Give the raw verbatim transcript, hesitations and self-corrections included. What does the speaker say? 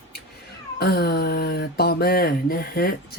เอ่อต่อมานะฮะ